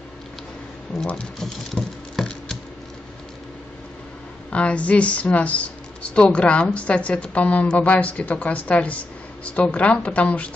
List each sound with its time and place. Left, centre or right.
0.9 s speech: centre
1.4 s patter: centre
4.5 s speech: centre